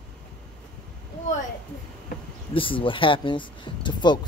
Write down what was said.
What? This is what happens to folks.